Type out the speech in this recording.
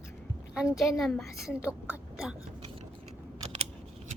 언제나 맛은 똑같다.